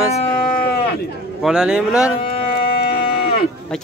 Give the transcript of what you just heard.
Bolali bular?